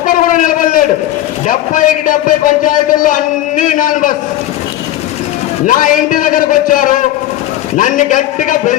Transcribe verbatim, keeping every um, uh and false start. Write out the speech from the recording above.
ఒక్కరు కూడా నిలబడలేడు. డెబ్బైకి డెబ్బై పంచాయతీల్లో అన్ని నాన్ బస్. నా ఇంటి దగ్గరకు వచ్చారు, నన్ను గట్టిగా.